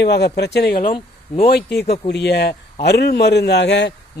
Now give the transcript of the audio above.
வகை பிரச்சனைகளும் நோய் தீர்க்கக்கூடிய அருள் மருந்தாக.